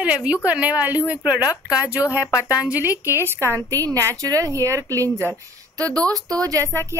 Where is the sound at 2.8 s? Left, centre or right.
Right.